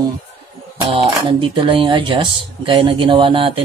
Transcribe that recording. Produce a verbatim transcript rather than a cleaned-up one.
Uh, nandito lang yung adjust, gaya na ginawa natin.